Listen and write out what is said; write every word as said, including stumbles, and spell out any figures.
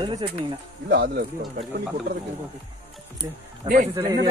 இல்ல அதுல கட் பண்ணி கொட்டுறதுக்கு.